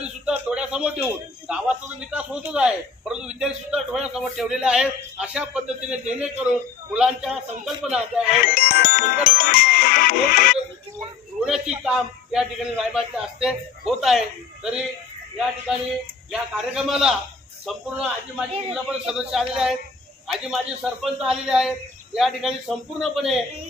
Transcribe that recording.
सुद्धा डोळ्यासमोर ठेवून गावाचा तर विकास होतच आहे, परंतु विद्यार्थी सुद्धा डोळ्यासमोर ठेवलेले आहेत. अशा पद्धतीने जेणेकरून मुलांच्या संकल्पना ज्या आहेत, संकल्पना होण्याची काम या ठिकाणी रायबाच्या हस्ते होत आहे. तरी या ठिकाणी या कार्यक्रमाला संपूर्ण आजी माजी जिल्हा परिषद सदस्य आलेले आहेत, आजी माजी सरपंच आलेले आहेत. या ठिकाणी संपूर्णपणे.